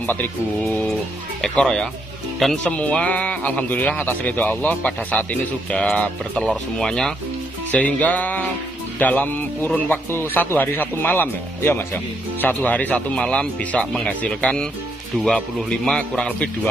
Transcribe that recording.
4.000 ekor ya. Dan semua alhamdulillah atas ridho Allah pada saat ini sudah bertelur semuanya, sehingga dalam kurun waktu satu hari satu malam ya, ya Mas ya, satu hari satu malam bisa menghasilkan 25, kurang lebih.